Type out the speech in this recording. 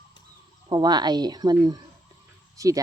เพราะว่าไอ้มัน ฉีด